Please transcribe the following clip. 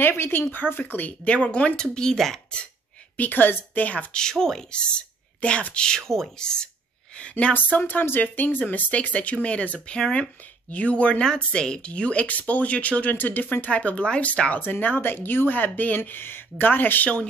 Everything perfectly. They were going to be that because they have choice. They have choice. Now, sometimes there are things and mistakes that you made as a parent. You were not saved. You exposed your children to different type of lifestyles. And now that you have been, God has shown